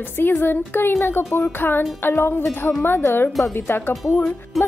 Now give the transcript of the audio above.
Season, Kareena Kapoor Khan, along with her mother Babita Kapoor,